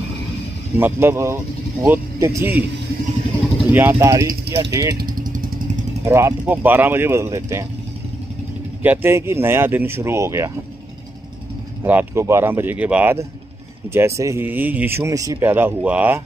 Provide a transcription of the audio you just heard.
मतलब वो तिथि या तारीख या डेट रात को 12 बजे बदल देते हैं। कहते हैं कि नया दिन शुरू हो गया। रात को 12 बजे के बाद जैसे ही यीशु मसीह पैदा हुआ।